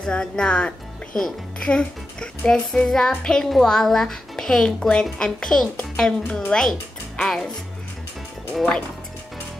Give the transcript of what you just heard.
Are not pink. This is a Penguala penguin, and pink and bright as white.